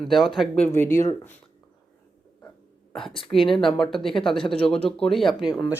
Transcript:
দেওয়া থাকবে ভিডিওর স্ক্রিনের নাম্বারটা দেখে তাদের সাথে যোগাযোগ করেই আপনি ওনাদের।